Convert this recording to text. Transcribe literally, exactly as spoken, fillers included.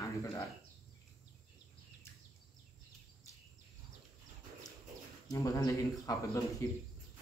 นี่ก็ได้ ยังบ่ทันได้เห็นเข้าไปเบิ่งคลิป